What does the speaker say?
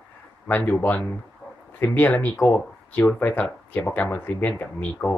มันอยู่บน Symbian และ MeeGo Qt ไว้สำหรับเขียนโปรแกรมบน Symbian กับ MeeGo.